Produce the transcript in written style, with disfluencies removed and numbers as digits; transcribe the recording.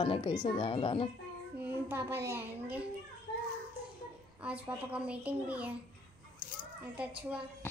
कैसे जाए लाने? पापा ले आएंगे। आज पापा का मीटिंग भी है। तो अच्छा।